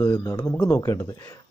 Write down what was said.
എന്നാണ് നമുക്ക് നോക്കേണ്ടത്.